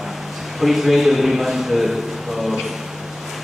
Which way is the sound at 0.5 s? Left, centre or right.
Centre.